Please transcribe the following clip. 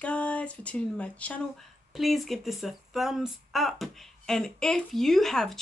Guys, for tuning in my channel. Please give this a thumbs up, and if you have